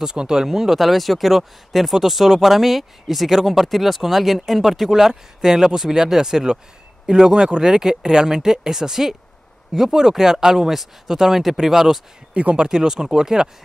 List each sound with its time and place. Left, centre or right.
0.0 s speech: right
0.5 s speech: centre